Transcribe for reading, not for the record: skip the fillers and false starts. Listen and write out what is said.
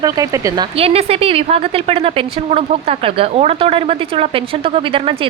കൈപ്പറ്റുന്ന NSAP വിഭാഗത്തിൽപ്പെടുന്ന pension ഗുണഭോക്താക്കൾക്ക് ഓണത്തോടനുബന്ധിച്ചുള്ള pension തുക വിതരണം ചെയ്തു.